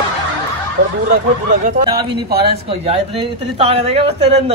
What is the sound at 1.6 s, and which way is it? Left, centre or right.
Speech, right.